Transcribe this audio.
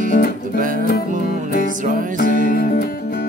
The bad moon is rising.